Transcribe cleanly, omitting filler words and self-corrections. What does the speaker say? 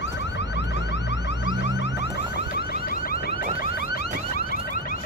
(no speech)